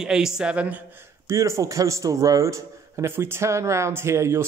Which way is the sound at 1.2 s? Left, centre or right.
Right.